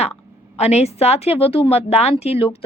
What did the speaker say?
અને સાથે વધુ મતદાનથી.